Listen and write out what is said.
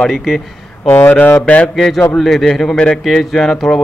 गाड़ी के। और बैक केज जो आप देखने को मेरा केज जो है ना थोड़ा।